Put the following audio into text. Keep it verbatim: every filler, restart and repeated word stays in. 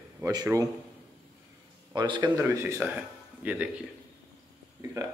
Washroom, और इसके अंदर भी शीशा है, ये देखिए दिख रहा है।